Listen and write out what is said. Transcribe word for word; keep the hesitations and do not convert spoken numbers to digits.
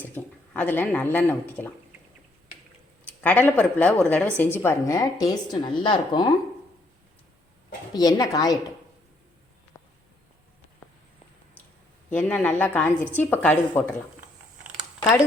வச்சுருக்கேன். அதில் நல்லெண்ணெய் ஊற்றிக்கலாம். கடலைப்பருப்பில் ஒரு தடவை செஞ்சு பாருங்கள், டேஸ்ட்டு நல்லாயிருக்கும். இப்போ எண்ணெய் காயட்டும். எண்ணெய் நல்லா காஞ்சிருச்சு. இப்போ கடுகு போட்டுடலாம். கடுகு.